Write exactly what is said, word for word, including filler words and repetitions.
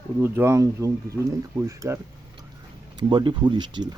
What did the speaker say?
কোনো জং জং কিছু নেই, পরিষ্কার, বডি ফুল স্টিল।